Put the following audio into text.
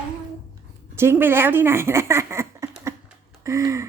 ทิ้งไปแล้วที่ไหนนะ